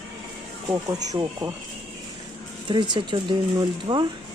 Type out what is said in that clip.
Коко-чоко. 31,02.